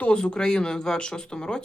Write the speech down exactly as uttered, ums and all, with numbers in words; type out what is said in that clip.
з Україною в двадцять шостому році.